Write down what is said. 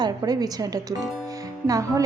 তারপরে বিছানাটা তুলি, না হলে।